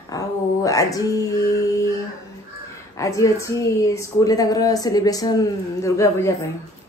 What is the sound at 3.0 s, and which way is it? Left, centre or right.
A woman's voice, centre.